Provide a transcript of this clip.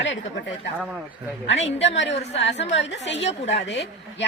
எடுக்கப்பட்டது தான். ஆனா இந்த மாதிரி ஒரு அசம்பாவிதம் செய்யக்கூடாது.